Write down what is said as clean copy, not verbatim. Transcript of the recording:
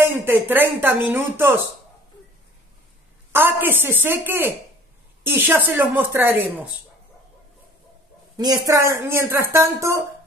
20, 30 minutos a que se seque y ya se los mostraremos. Mientras tanto,